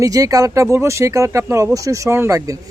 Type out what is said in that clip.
আমি যেই কালারটা বলবো সেই কালারটা আপনারা অবশ্যই স্মরণ রাখবেন।